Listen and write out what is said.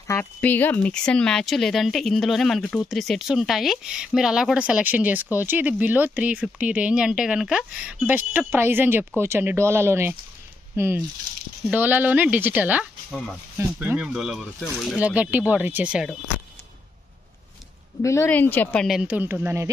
హ్యాపీగా mix and match, లేదంటే ఇందులోనే మనకి 2-3 సెట్స్ ఉంటాయి, మీరు అలా కూడా సెలెక్షన్ చేసుకోవచ్చు. ఇది బిలో 350 రేంజ్ అంటే కనుక బెస్ట్ ప్రైస్ అని చెప్పుకోవచ్చు అండి. డోలాలోనే డిజిటలా? ప్రీమియం డోలా ಬರುತ್ತೆ. ఇలా గట్టి బార్డర్ ఇచ్చేసాడు. బిలో రేంజ్ చెప్పండి ఎంత ఉంటుంది అనేది.